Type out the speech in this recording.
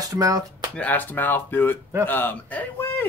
To mouth. Yeah, ass to mouth, do it. Yeah. Anyway.